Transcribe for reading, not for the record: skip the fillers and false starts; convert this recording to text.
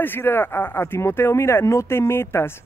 Decir a Timoteo, mira, no te metas.